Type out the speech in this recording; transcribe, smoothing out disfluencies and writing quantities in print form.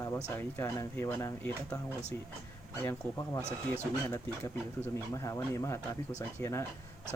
Suddhāvāsakāyikānaṃ devānaṃ etadahosi: Ayaṃ kho bhagavā sakkesu viharati kapilavatthusmiṃ mahāvane mahatā bhikkhusaṅghena